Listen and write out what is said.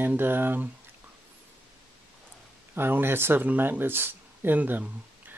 And I only had 7 magnets in them.